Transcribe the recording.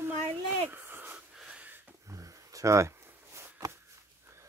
My legs. ใช่.